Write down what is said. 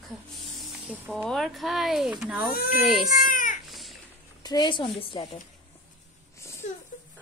K for kite. Now trace. Trace on this letter.